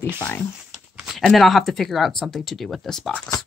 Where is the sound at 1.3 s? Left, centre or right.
Centre.